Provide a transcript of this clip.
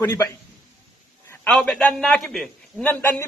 Ko ni ba'i. Awa ɓe ɗannaaki ɓe, nan ɗanni.